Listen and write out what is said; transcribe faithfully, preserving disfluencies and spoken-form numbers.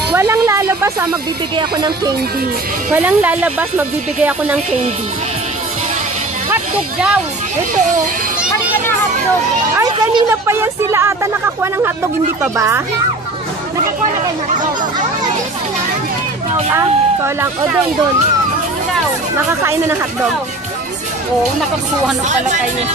Walang lalabas ha, magbibigay ako ng candy. Walang lalabas, magbibigay ako ng candy. Hotdog daw. Ito oh. Halika na, hotdog. Ay, kanina pa yan sila ata nakakuha ng hotdog, hindi pa ba? Nakakuha na kayo hotdog. Ah, ikaw lang. O, doon, doon. Ikaw. Nakakain na ng hotdog. Oo, nakakuha na pala kayo.